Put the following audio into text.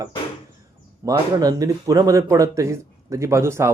मात्र नंदिनी पुन्हा मदत पडत त्याची बाजू.